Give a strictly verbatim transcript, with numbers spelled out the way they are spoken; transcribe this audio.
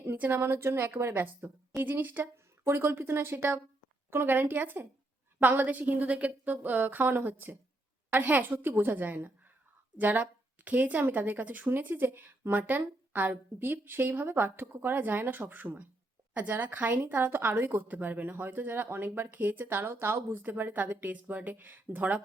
নিচে নামানোর জন্য একেবারে ব্যস্ত। এই জিনিসটা পরিকল্পিত না, সেটা কোনো গ্যারান্টি আছে? বাংলাদেশি হিন্দুদেরকে তো খাওয়ানো হচ্ছে। আর হ্যাঁ, সত্যি বোঝা যায় না। যারা খেয়েছে আমি তাদের কাছে শুনেছি যে মাটন আর বিফ সেইভাবে পার্থক্য করা যায় না সব সময়। আর যারা খায়নি তারা তো আরোই করতে পারবে না। হয়তো যারা অনেকবার খেয়েছে তারাও তাও বুঝতে পারে, তাদের টেস্ট বাডে ধরা।